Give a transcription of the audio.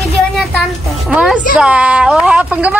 Videonya tante. Masa? Wah, penggemar.